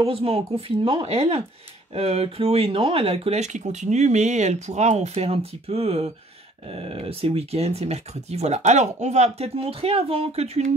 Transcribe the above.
Malheureusement, en confinement, elle, Chloé, non, elle a le collège qui continue, mais elle pourra en faire un petit peu ses week-ends, ses mercredis, voilà. Alors, on va peut-être montrer avant que tu